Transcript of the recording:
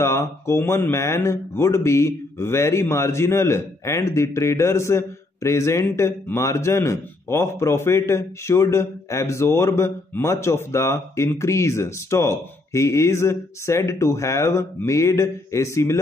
The common man would be very marginal and the traders' present margin of profit should absorb much of the increase. Stop. He is said to have made a similar